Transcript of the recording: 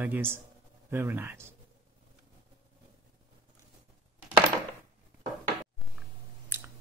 Is very nice.